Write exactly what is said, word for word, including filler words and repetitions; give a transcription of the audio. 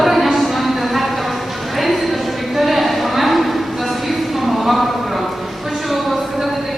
Доброго дня, шановні делегати та конференції, тож Вікторія Еф М за свідоцтвом голова Профбюро. Хочу сказати.